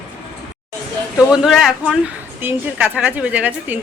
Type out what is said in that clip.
তো বন্ধুরা এখন 3টের কাছাকাছি বেজে গেছে, 3।